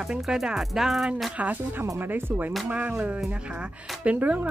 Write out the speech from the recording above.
เป็นกระดาษด้านนะคะ ซึ่งทำออกมาได้สวยมากๆเลยนะคะ เป็นเรื่อง